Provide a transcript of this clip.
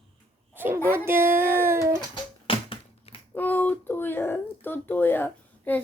친구들. 어, 또야, 또 또야.